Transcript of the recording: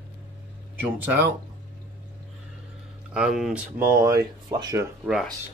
Jumped out. And my flasher wrasse.